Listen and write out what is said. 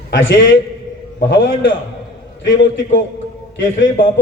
असे भावंड त्रिमूर्ती केसरी बापू.